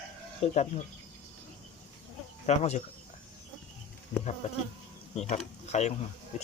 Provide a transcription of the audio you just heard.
คือกันครับ แต่เฮาสิ นี่ครับกะทิ นี่ครับ ไข่ของเฮา วิ